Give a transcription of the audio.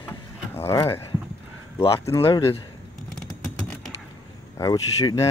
All right, locked and loaded. All right, what you shooting